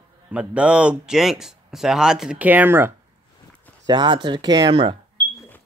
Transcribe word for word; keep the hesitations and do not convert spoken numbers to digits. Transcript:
My dog, Jinx. Say hi to the camera. Say hi to the camera.